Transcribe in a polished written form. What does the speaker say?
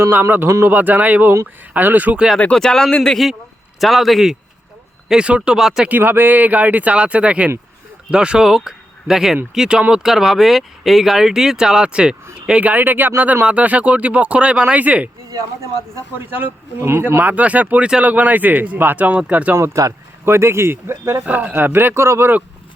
জন্য আমরা ধন্যবাদ জানাই এবং আসলে শুক্রিয়া আদায়। কই চালান দিন দেখি, চালাও দেখি। এই ছোট্ট বাচ্চা কিভাবে এই গাড়িটি চালাচ্ছে দেখেন দর্শক, দেখেন কি চমৎকারভাবে এই গাড়িটি চালাচ্ছে। এই গাড়িটা কি আপনাদের মাদ্রাসা কর্তৃপক্ষরাই বানাইছে? জি, আমাদের মাদ্রাসা পরিচালক উনি নিজে। মাদ্রাসার পরিচালক বানাইছে। বাহ, চমৎকার চমৎকার। কই দেখি, ব্রেক করো। ব্রেক করো, ব্রেক।